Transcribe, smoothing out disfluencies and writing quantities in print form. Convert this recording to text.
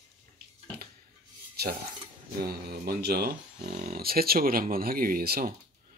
자, 먼저 세척을 한번 하기 위해서.